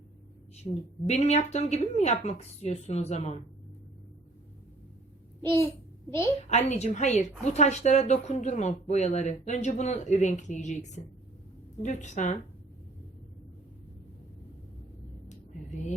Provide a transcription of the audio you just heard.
Şimdi benim yaptığım gibi mi yapmak istiyorsun o zaman? Bir, bir. Anneciğim hayır. Bu taşlara dokundurma boyaları. Önce bunu renkleyeceksin. Lütfen. Evet.